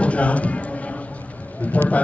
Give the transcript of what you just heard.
Jump. Report by